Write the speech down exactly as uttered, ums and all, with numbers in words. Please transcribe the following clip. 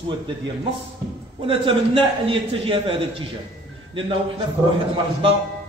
المسودة ديال النص، ونتمنى أن يتجه في هذا الاتجاه، لأنه حنا في واحد المحطة.